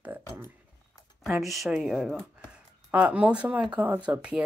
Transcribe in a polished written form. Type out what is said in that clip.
But I'll just show you over. Most of my cards are